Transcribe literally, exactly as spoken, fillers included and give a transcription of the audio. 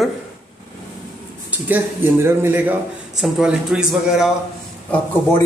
ठीक है, ये मिरर मिलेगा, सम टॉयलेटरीज वगैरह, आपको बॉडी।